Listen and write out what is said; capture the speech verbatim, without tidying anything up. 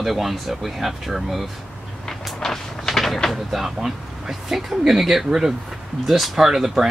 Other ones that we have to remove. So get rid of that one. I think I'm gonna get rid of this part of the branch.